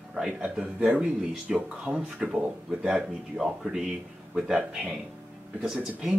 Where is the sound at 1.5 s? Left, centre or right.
Centre.